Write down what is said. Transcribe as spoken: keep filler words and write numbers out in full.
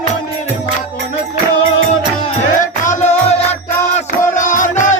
ননির মাখন চোরা। এ কালো একটা সোরা নাই।